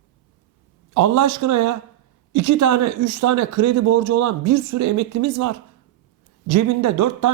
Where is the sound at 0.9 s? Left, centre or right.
Right.